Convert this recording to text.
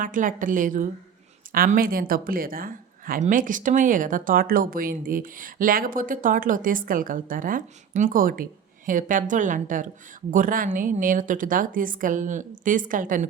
మాట్లాడటం లేదు? ఆ అమ్మాయిదేం తప్పు లేదా? ఆ అమ్మాయికి ఇష్టమయ్యే కదా తోటలోకి పోయింది. లేకపోతే తోటలో తీసుకెళ్ళగలుగుతారా? ఇంకొకటి పెద్దోళ్ళు అంటారు, గుర్రాన్ని నేలతొట్టి దాకా తీసుకెళ్ళటానికి.